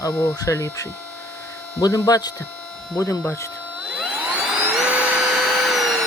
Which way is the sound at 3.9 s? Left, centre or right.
Centre.